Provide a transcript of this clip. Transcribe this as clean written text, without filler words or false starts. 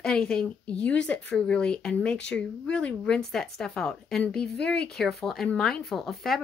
Anything, use it frugally and make sure you really rinse that stuff out and be very careful and mindful of fabric.